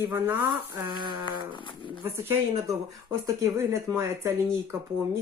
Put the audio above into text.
І вона вистачає її надовго. Ось такий вигляд має ця лінійка повністю.